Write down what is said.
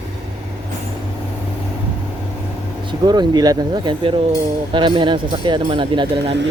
Siguro hindi lahat ng sasakyan, pero karamihan ng sasakyan naman na dinadala namin.